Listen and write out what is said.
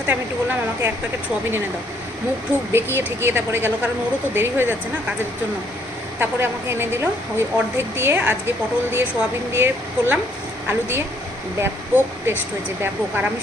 আমি একটু বললাম আমাকে এক প্যাকেট সোয়াবিন এনে দাও। মুখ ঠুক বেঁকিয়ে ঠেকিয়ে তারপরে গেল, কারণ ওরও তো দেরি হয়ে যাচ্ছে না কাজের জন্য। তারপরে আমাকে এনে দিল ওই অর্ধেক দিয়ে, আজকে পটল দিয়ে সোয়াবিন দিয়ে করলাম, আলু দিয়ে, ব্যাপক টেস্ট হয়েছে, ব্যাপক। আর আমি